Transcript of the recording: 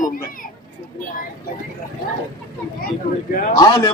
ఉంది. ఆ.